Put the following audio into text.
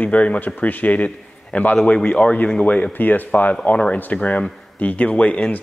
Very much appreciate it. And by the way, we are giving away a PS5 on our Instagram. The giveaway ends.